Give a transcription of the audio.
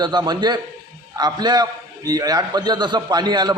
म्हणजे आपल्या यामध्ये जसं पाणी आलं.